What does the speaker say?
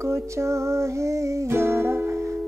को चाहे यारा।